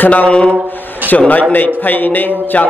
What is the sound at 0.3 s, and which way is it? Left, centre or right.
Speech, left.